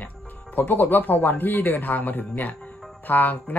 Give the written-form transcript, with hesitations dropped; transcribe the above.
ผลปรากฏว่าพอวันที่เดินทางมาถึงเนี่ยทางนัก